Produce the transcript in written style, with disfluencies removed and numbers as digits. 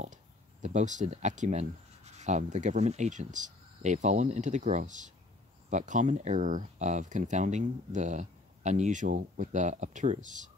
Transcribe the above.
The boasted acumen of the government agents, they have fallen into the gross but common error of confounding the unusual with the abstruse.